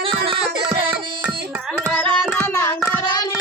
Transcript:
नांगरली. नांगराना नांगरली.